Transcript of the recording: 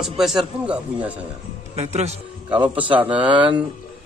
Sepeser pun nggak punya saya. Nah, terus? Kalau pesanan.